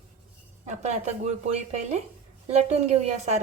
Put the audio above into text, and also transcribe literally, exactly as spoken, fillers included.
आपण आता गुळपोळी पहिले लटून घेऊया सारण.